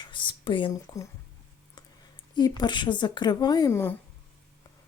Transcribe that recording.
Спинку. І перше закриваємо.